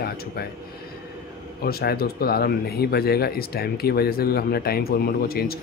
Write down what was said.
आ चुका है। और शायद दोस्तों अलार्म नहीं बजेगा इस टाइम की वजह से, क्योंकि हमने टाइम फॉर्मेट को चेंज।